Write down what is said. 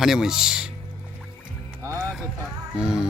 한혜문 씨. 아, 좋다.